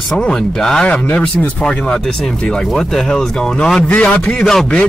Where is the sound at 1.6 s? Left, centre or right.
Centre.